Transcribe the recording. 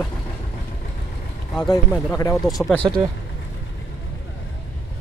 आगे एक महिंद्रा खड़ा हुआ 265।